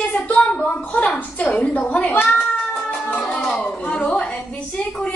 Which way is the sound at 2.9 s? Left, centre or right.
Left.